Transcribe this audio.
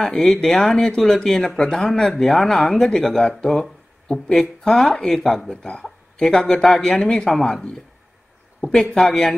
ඒ ධ්‍යානය තුල තියෙන ප්‍රධාන ධ්‍යාන අංග දෙක ගත්තොත් උපේක්ඛා ඒකාග්‍රතා. ඒකාග්‍රතා කියන්නේ මේ සමාධිය. උපේක්ඛා කියන්නේ.